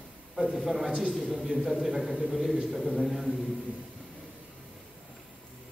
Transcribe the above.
Infatti i farmacisti sono diventati la categoria che sta guadagnando di più.